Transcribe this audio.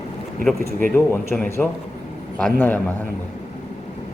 이렇게 두 개도 원점에서 만나야만 하는 거예요.